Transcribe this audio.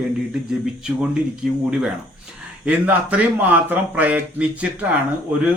വേണ്ടിയിട്ട് ജപിച്ചുകൊണ്ടിരിക്കുകയും കൂടി വേണം എന്ന് അത്രയും മാത്രം പ്രയത്നിച്ചിട്ടാണ് ഒരു